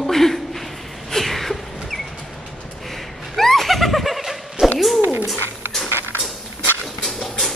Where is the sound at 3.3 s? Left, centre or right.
Centre.